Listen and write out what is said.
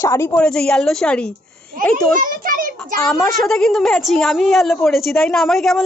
শাড়ি পরেছে, ইয়েলো শাড়ি। এই তো আমার সাথে কিন্তু ম্যাচিং, আমি ইয়েলো পরেছি, তাই না? আমাকে কেমন?